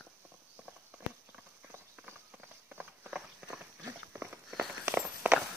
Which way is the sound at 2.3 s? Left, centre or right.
Centre.